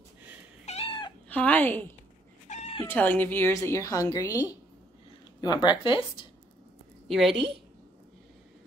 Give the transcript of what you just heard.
Hi. You telling the viewers that you're hungry? You want breakfast? You ready?